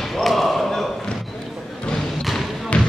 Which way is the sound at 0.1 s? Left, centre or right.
Centre.